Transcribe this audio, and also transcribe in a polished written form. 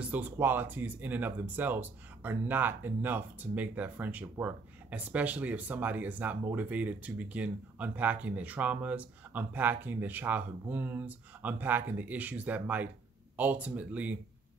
Those qualities in and of themselves are not enough to make that friendship work, especially if somebody is not motivated to begin unpacking their traumas, unpacking their childhood wounds, unpacking the issues that might ultimately